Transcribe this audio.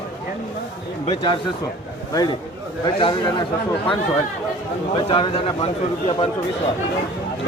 ભાઈ 400 ભાઈ, ભાઈ 4600, 500 હાલ. ભાઈ 4500 રૂપિયા, 520.